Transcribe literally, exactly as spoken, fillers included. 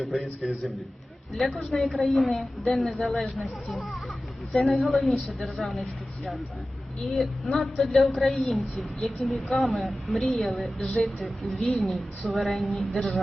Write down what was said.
Української землі. Для кожної країни День Незалежності – це найголовніше державницьке свято. І надто для українців, які віками мріяли жити у вільній суверенній державі.